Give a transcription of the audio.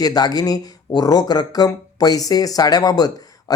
दागिने व रोख रक्कम, पैसे, साड्याबाबत.